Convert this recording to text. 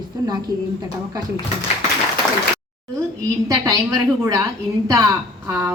నాకు ఇంతటి అవకాశం ఇచ్చింది. ఇంత టైం వరకు కూడా ఇంత.